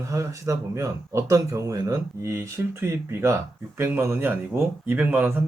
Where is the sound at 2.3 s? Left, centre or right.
Right.